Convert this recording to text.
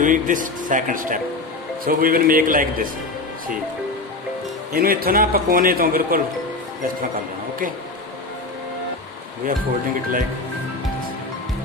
Doing this second step. So we will make like this. See, ایہنوں ایتھوں نا آپاں کونے توں بالکل اس طرح کر لینا۔ Okay, we are folding it like this.